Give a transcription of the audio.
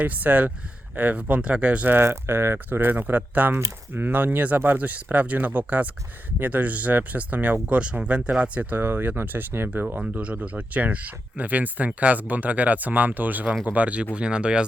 WaveCel w Bontragerze, który no akurat tam no nie za bardzo się sprawdził, no bo kask nie dość, że przez to miał gorszą wentylację, to jednocześnie był on dużo, dużo cięższy. Więc ten kask Bontragera, co mam, to używam go bardziej głównie na dojazdy.